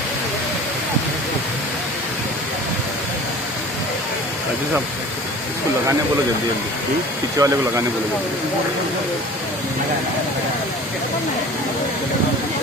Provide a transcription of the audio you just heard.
राजू साहब, इसको लगाने बोलो जल्दी जल्दी, पीछे वाले को लगाने बोलो जल्दी।